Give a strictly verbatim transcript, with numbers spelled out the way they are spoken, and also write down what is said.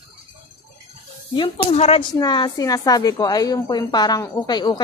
Yung pong haraj na sinasabi ko ay yung po yung parang ukay-ukay.